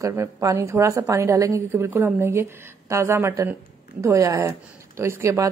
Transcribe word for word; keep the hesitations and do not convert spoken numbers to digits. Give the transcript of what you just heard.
में पानी, थोड़ा सा पानी डालेंगे क्योंकि बिल्कुल हमने ये ताज़ा मटन धोया है। तो इसके बाद।